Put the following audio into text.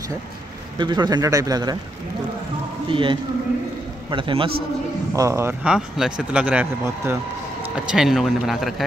है, ये भी थोड़ा सेंटर टाइप लग रहा है, तो ये है बड़ा फेमस। और हाँ वैसे तो लग रहा है बहुत अच्छा इन लोगों ने बना कर रखा है।